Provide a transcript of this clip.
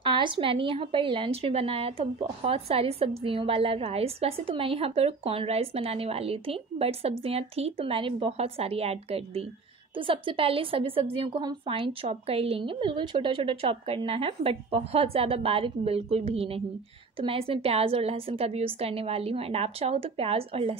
आज मैंने यहाँ पर लंच में बनाया था बहुत सारी सब्जियों वाला राइस। वैसे तो मैं यहाँ पर कॉर्न राइस बनाने वाली थी, बट सब्जियाँ थी तो मैंने बहुत सारी ऐड कर दी। तो सबसे पहले सभी सब्जियों को हम फाइन चॉप कर लेंगे, बिल्कुल छोटा छोटा चॉप करना है, बट बहुत ज़्यादा बारीक बिल्कुल भी नहीं। तो मैं इसमें प्याज और लहसुन का भी यूज़ करने वाली हूँ, एंड आप चाहो तो प्याज और लहसुन।